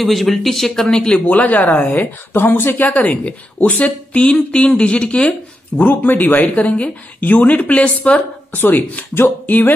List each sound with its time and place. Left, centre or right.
0.0 s speech: centre
1.1 s speech: left
2.0 s speech: left
3.0 s speech: left
5.8 s speech: left
8.5 s speech: left